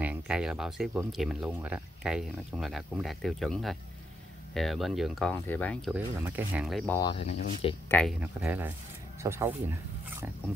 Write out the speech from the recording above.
Ngàn cây là bao ship của anh chị mình luôn rồi đó. Cây thì nói chung là cũng đạt tiêu chuẩn thôi. Thì bên vườn con thì bán chủ yếu là mấy cái hàng lấy bo thôi nè anh chị. Cây thì nó có thể là xấu xấu gì nè, cũng.